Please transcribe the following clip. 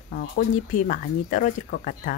꽃잎이 많이 떨어질 것 같아.